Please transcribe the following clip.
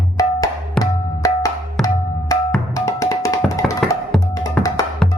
(no speech)